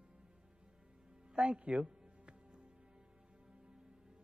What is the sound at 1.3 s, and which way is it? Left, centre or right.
Speech, right.